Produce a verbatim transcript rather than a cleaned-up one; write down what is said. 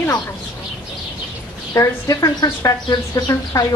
High School. There's different perspectives, different priorities.